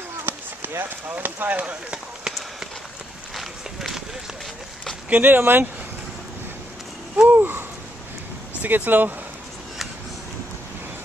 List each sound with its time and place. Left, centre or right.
0.2 s speech: right
3.3 s run: centre
5.1 s speech: right
7.2 s a sound: right
8.6 s speech: right